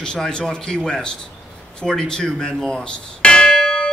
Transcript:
Exercise off Key West, 42 men lost.